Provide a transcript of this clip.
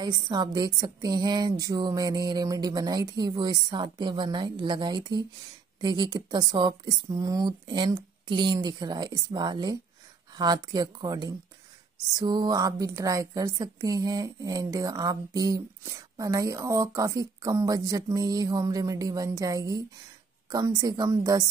Guys आप देख सकते हैं जो मैंने रेमेडी बनाई थी वो इस हाथ पे बनाई लगाई थी। देखिए कितना soft, smooth and clean दिख रहा है इस वाले हाथ के अकॉर्डिंग। सो आप भी ट्राई कर सकते हैं एंड आप भी बनाइए और काफ़ी कम बजट में ये होम रेमेडी बन जाएगी। कम से कम 10।